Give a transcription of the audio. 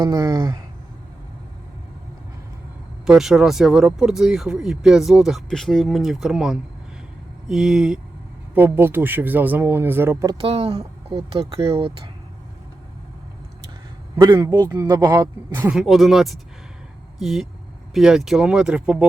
Мене перший раз я в аеропорт заїхав, і 5 злотих пішли мені в карман. І по болту ще взяв замовлення з аеропорта. Отаке от. Блін, болт набагато 11,5 кілометрів по.